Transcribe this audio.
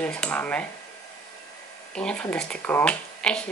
Δεν θυμάμαι. Είναι φανταστικό. Έχει